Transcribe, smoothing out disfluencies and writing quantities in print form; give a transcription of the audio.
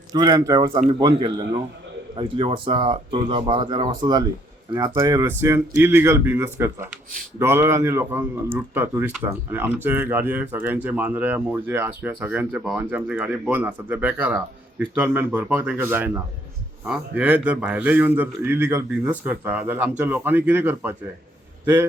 Tour and travels आमी बंद केल्ले न्हू इतलीं वर्सां, 14, 12, 13 वर्सां जालीं. आनी आतां हे Russian illegal business करता, डॉलरांनी लोकांक लुट्टा, ट्युरिस्टांक. आनी आमचे गाडये सगळ्यांचे, मांद्र्या, मोरजे, आशव्या सगळ्यांचे भावांचे आमचे गाडये बंद आसा, सद्या बेकार आहा. इन्स्टॉलमेंट भरपाक तांकां जायना. आं, हे जर भायले येवन जर इलिगल बिजनस करता जाल्यार आमच्या लोकांनी कितें करपाचें ते?